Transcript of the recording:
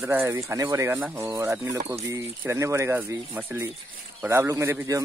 रहा है, अभी खाने पड़ेगा ना, और आदमी लोग को भी खिलाने पड़ेगा अभी मछली। और आप लोग मेरे वीडियो।